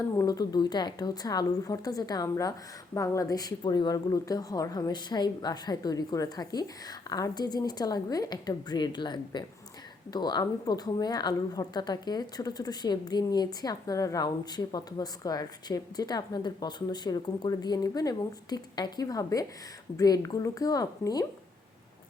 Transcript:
মূলত দুইটা, একটা হচ্ছে আলুর ভর্তা, যেটা আমরা বাংলাদেশি পরিবারগুলোতে হরহামেশাই বাসায় তৈরি করে থাকি। আর যে জিনিসটা লাগবে, একটা ব্রেড লাগবে। তো আমি প্রথমে আলুর ভর্তাটাকে ছোট ছোট শেপ দিয়ে নিয়েছি। আপনারা রাউন্ড শেপ অথবা স্কোয়ার শেপ, যেটা আপনাদের পছন্দ সেরকম করে দিয়ে নেবেন। এবং ঠিক একইভাবে ব্রেডগুলোকেও আপনি